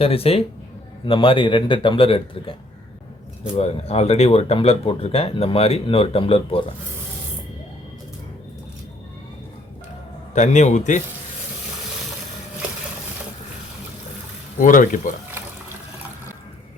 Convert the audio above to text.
பச்சரிசி இந்த மாதிரி 2 டம்ளர் எடுத்திருக்கேன். இது பாருங்கள், ஆல்ரெடி ஒரு டம்ளர் போட்டிருக்கேன். இந்த மாதிரி இன்னொரு டம்ளர் போடுறேன். தண்ணியை ஊற்றி ஊற வைக்க போகிறேன்.